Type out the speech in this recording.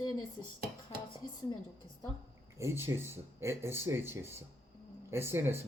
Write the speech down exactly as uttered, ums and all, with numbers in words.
SNS 시작했으면 좋겠어? HS, 에스에이치에스, SNS.